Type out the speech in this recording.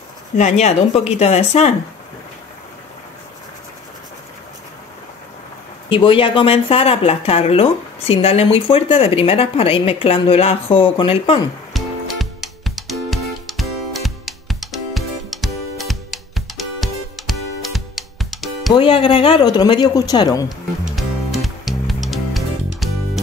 Le añado un poquito de sal. Y voy a comenzar a aplastarlo sin darle muy fuerte de primeras para ir mezclando el ajo con el pan. Voy a agregar otro medio cucharón.